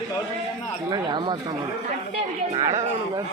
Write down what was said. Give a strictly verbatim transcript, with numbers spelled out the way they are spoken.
இல்லை, ஏமாத்தாம.